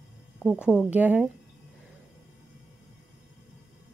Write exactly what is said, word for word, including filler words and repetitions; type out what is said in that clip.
Cook हो गया है।